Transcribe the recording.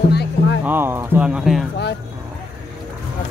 អូ ស្វាយមកគ្នា។